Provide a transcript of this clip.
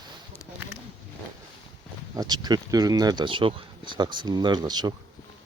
Açık köklü ürünler de çok. Saksılılar da çok.